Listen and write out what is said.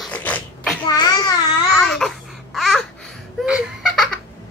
Guys.